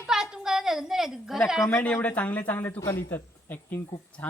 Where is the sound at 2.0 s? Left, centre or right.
Left.